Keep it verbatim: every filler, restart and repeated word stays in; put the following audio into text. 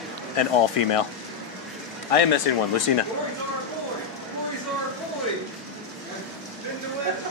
And all female. I am missing one, Lucina. Boys are boy. Boys are boy.